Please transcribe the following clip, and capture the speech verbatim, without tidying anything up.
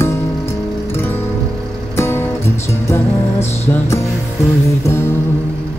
完全不想悔疚。